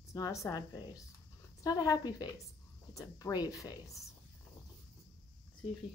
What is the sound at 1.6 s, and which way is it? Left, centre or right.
Speech, centre.